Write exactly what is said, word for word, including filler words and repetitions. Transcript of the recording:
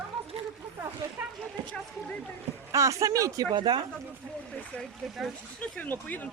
Нас будуть показувати, там буде час ходити. А, самі типа, да? Дадуть боротися, де хочеш. Ну, все одно поїдемо.